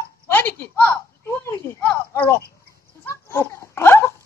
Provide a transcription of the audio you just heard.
হয় নেকি? অ। তোৰ মুহি। অ। ৰ।